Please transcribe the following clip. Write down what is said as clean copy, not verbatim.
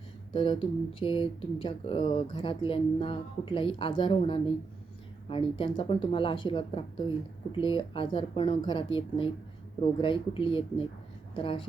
तर तुमच्या घरातल्यांना कुठलाही आजार होणार नाही आणि त्यांचा पण तुम्हाला आशीर्वाद प्राप्त होईल. कुठले आजार पण घरात येत नाहीत, रोगराई कुठली येत नाही. तर अशी.